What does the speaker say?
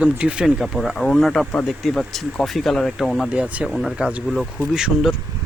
একদম ডিফারেন্ট কাপড়। আর ওড়নাটা আপনারা দেখতেই পাচ্ছেন, কফি কালার একটা ওড়না দেওয়া আছে। ওনার কাজগুলো খুবই সুন্দর।